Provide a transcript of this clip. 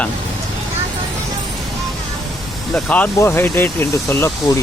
இந்த கார்போஹைட்ரேட் என்று சொல்லக்கூடிய.